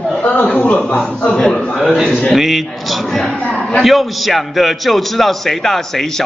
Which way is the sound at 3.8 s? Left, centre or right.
Centre.